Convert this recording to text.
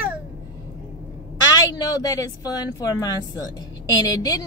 I know that it's fun for my son, and it didn't.